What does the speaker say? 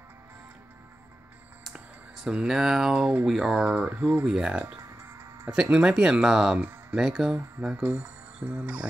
So now we are... Who are we at? I think we might be at Mako Tsunami?